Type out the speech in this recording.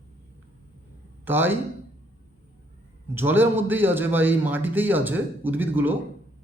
তাই জলের মধ্যেই আছে বা এই মাটিতেই আছে উদ্ভিদগুলো।